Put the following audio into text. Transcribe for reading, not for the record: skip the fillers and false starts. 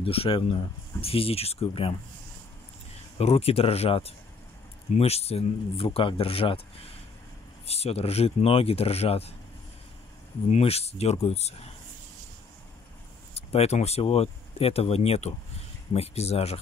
Душевную, физическую прям. Руки дрожат, мышцы в руках дрожат, все дрожит, ноги дрожат, мышцы дергаются. Поэтому всего этого нету в моих пейзажах.